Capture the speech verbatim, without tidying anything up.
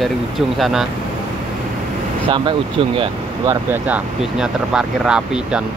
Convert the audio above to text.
Dari ujung sana sampai ujung ya, luar biasa. Bisnya terparkir rapi dan.